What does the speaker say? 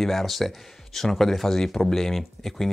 Diverse, ci sono ancora delle fasi di problemi e quindi.